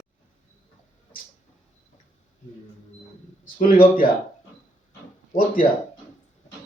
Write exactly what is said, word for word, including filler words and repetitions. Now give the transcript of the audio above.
ಸ್ಕೂಲಿಗೆ ಹೋಗ್ತೀಯಾ? ಹೋಗ್ತೀಯಾ?